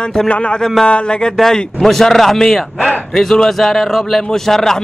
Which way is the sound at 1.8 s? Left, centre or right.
Centre.